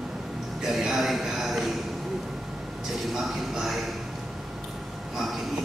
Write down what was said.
Dari hari ke hari jadi makin baik, makin.